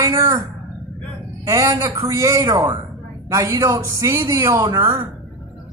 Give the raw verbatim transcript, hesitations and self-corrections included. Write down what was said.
And a creator. Now you don't see the owner.